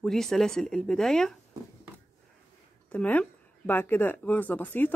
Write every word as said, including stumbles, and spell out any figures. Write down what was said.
ودي سلاسل البداية. تمام. بعد كده غرزة بسيطة.